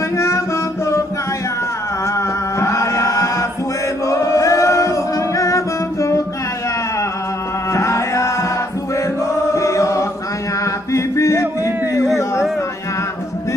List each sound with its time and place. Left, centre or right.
2.1 s chant: left
4.1 s music: left
7.7 s music: left
9.3 s chant: left
10.6 s music: left